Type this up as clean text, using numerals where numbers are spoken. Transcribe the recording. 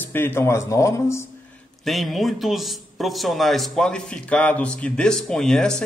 Respeitam as normas, tem muitos profissionais qualificados que desconhecem.